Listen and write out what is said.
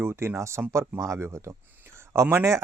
યુવતીના સંપર્કમાં આવ્યો હતો. અમને.